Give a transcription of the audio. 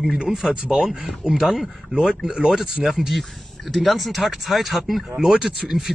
Irgendwie einen Unfall zu bauen, um dann Leute zu nerven, die den ganzen Tag Zeit hatten, Leute zu infizieren.